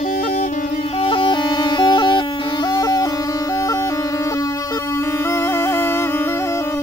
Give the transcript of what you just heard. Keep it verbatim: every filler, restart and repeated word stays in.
(no speech)